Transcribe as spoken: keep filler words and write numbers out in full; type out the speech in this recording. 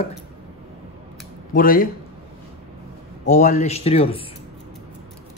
Burayı ovalleştiriyoruz.